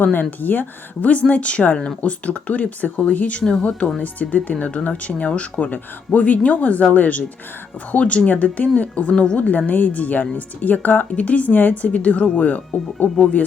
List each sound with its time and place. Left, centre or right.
0.0 s speech: left
3.4 s speech: centre
4.0 s speech: left